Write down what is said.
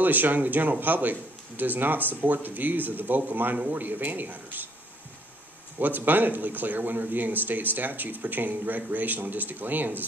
Showing the general public does not support the views of the vocal minority of anti-hunters. What's abundantly clear when reviewing the state statutes pertaining to recreational and district lands is